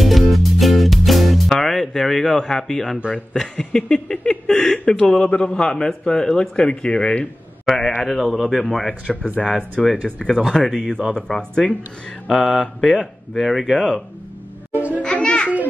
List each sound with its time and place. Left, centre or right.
0.0 s music: centre
3.5 s speech: centre
7.6 s speech: centre
9.0 s speech: right
10.0 s speech: centre
13.4 s speech: centre
15.0 s a child's voice: left